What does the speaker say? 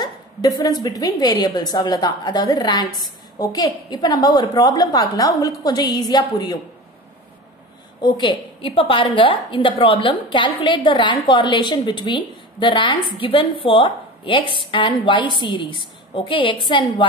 Difference between variables, அவ்வளவுதான், அதாவது ranks. Okay, இப்போ நம்ம ஒரு ப்ராப்ளம் பார்க்கலாம், உங்களுக்கு கொஞ்சம் ஈஸியா புரியும். ஓகே, இப்ப பாருங்க இந்த problem. Calculate the rank correlation between the ranks given for X and Y series. Okay, X and